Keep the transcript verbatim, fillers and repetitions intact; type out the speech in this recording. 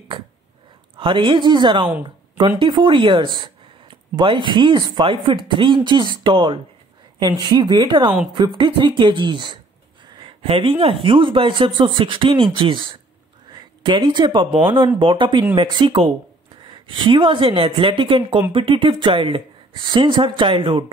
Her age is around twenty-four years, while she is five feet three inches tall and she weighs around fifty-three kilograms, having a huge biceps of sixteen inches. Cari Chapa born and brought up in Mexico. She was an athletic and competitive child since her childhood.